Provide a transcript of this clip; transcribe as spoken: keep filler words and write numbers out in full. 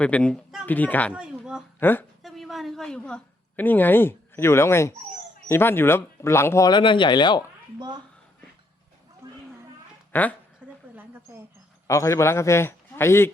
ไปเป็นพิธีการ ค่อยอยู่บ่ ฮะ จะมีบ้านให้ค่อยอยู่บ่ ก็นี่ไง อยู่แล้วไง มีบ้านอยู่แล้วหลังพอแล้วนะใหญ่แล้ว บ่ ฮะ เขาจะเปิดร้านกาแฟค่ะ เอาเขาจะเปิดร้านกาแฟใครอีก